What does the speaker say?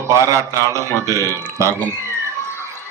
பாராட்டாலும் அது தகும்.